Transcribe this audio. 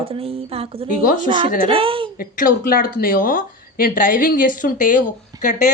ఇగో చూసిర్రు కదా ఎట్లా ఉరుకులాడుతున్నాయో. నేను డ్రైవింగ్ చేస్తుంటే ఒక్కటే.